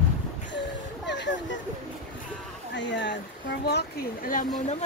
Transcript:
Ayan, we're walking. Alam mo naman.